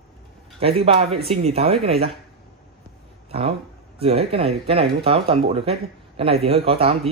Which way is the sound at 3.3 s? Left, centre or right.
Right.